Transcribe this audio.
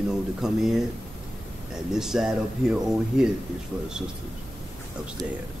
To come in. And this side up here, over here, is for the sisters upstairs.